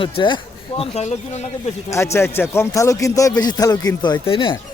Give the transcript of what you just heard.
হচ্ছে। কম থাকলেও কিনো না, বেশি। আচ্ছা আচ্ছা, কম থালেও কিনতে হয়, বেশি থালেও কিনতে হয়, তাই না?